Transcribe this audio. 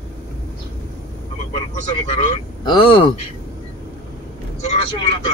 Magpanukos mo karon? Oo. Sa oras mo mula ka?